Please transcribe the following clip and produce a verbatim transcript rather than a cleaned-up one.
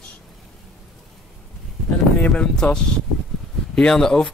En een meneer met een tas. Hier aan de overkant.